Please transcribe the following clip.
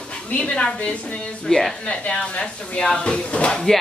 Leaving our business, we're shutting that down. That's the reality of life.